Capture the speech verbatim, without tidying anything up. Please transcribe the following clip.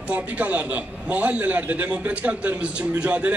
Fabrikalarda, mahallelerde demokratik haklarımız için mücadele.